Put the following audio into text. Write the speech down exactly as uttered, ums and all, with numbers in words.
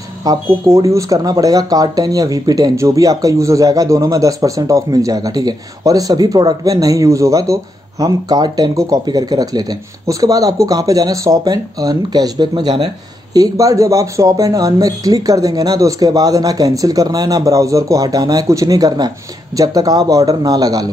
आपको code use करना पड़ेगा कार्ड टेन या V P ten, जो भी आपका यूज़ हो जाएगा, दोनों में दस परसेंट ऑफ मिल जाएगा, ठीक है। और ये सभी प्रोडक्ट पे नहीं यूज़ होगा, तो हम कार्ड टेन को कॉपी करके रख लेते हैं। उसके बाद आपको कहाँ पे जाना है, shop and earn cashback में जाना है। एक बार जब आप shop and earn में क्लिक कर देंगे ना, तो उसके बाद ना कैंसिल करना है, ना ब्राउज़र को हटाना है, कुछ नहीं करना है जब तक आप ऑर्डर ना लगा लो।